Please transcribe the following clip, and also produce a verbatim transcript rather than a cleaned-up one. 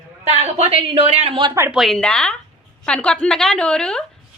తాగపోతే నీ నోరు ఏమైనా మూత పడిపోయిందా? పనికొస్తుందిగా నోరు.